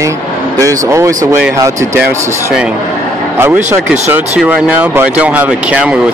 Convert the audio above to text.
There's always a way how to damage the string. I wish I could show it to you right now, but I don't have a camera with